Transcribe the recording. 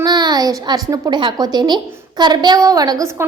ಅರ್ಶಿನ ಪುಡಿ ಹಾಕೋತೀನಿ. ಕರಿಬೇವು ಒಣಗಿಸ್ಕೊಂಡು.